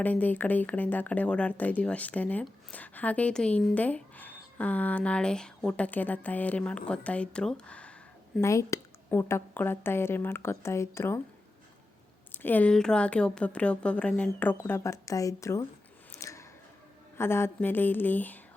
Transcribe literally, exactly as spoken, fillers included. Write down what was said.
ಕಡೆಯಿಂದ ಈ ಕಡೆ, ಈ ಕಡೆಯಿಂದ ಆ ಕಡೆ ಓಡಾಡ್ತಾ ಇದ್ದೀವಿ ಅಷ್ಟೇ. ಹಾಗೆ ಇದು ಹಿಂದೆ ನಾಳೆ ಊಟಕ್ಕೆಲ್ಲ ತಯಾರಿ ಮಾಡ್ಕೋತಾ ಇದ್ದರು. ನೈಟ್ ಊಟಕ್ಕೆ ಕೂಡ ತಯಾರಿ ಮಾಡ್ಕೋತಾ ಇದ್ದರು ಎಲ್ಲರೂ. ಹಾಗೆ ಒಬ್ಬೊಬ್ಬರೇ ಒಬ್ಬೊಬ್ಬರೇ ನೆಂಟರು ಕೂಡ ಬರ್ತಾಯಿದ್ರು. ಅದಾದಮೇಲೆ ಇಲ್ಲಿ.